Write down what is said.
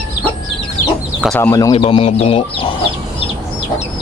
Kasama ng ibang mga bungo.